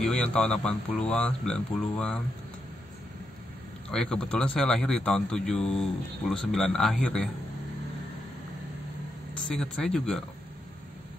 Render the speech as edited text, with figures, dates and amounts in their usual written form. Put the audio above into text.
Yang tahun 80-an, 90-an. Oh ya, kebetulan saya lahir di tahun 79 akhir ya. Seingat saya juga.